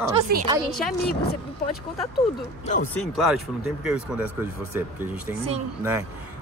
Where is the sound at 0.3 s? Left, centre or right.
Right.